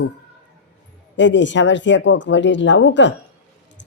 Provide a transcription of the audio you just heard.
એ દેશાવરથી કોક વડીલ લાવું કે.